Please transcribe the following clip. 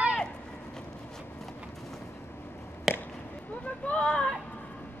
4 4 4.